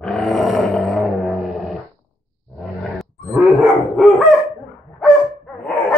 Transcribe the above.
(no speech)